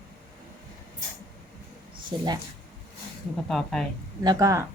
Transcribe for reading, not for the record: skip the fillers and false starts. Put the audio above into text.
เสร็จแล้ว แล้วก็ต่อไป แล้วก็